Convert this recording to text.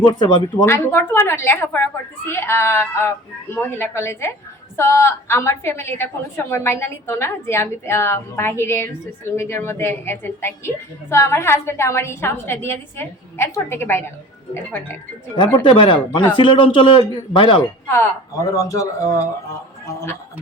করছে ভাবি একটু বলেন আমি তো। বর্তমানে লেখাপড়া করতেছি মহিলা কলেজে। সো আমার ফ্যামিলি এটা কোনো সময় মাইনা নিত না যে আমি বাহিরের সোশ্যাল মিডিয়ার মধ্যে এজেন্ট থাকি। সো আমার হাজবেন্ড আমার এই সাহসটা দিয়ে দিছে, এরপর থেকে ভাইরাল, এরপর থেকে কিছু এরপর থেকে ভাইরাল, মানে হ্যাঁ। সিলেট অঞ্চলে ভাইরাল। হ্যাঁ। আমাদের অঞ্চল।